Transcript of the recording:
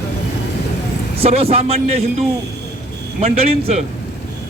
सर्वसामान्य हिंदू मंडळींचं.